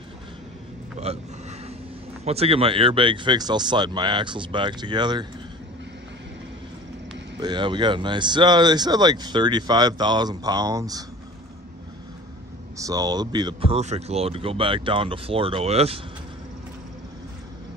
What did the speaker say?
But once I get my airbag fixed, I'll slide my axles back together. But yeah, we got a nice, they said like 35,000 pounds. So it'll be the perfect load to go back down to Florida with.